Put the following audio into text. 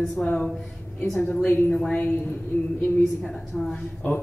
As well, in terms of leading the way in music at that time.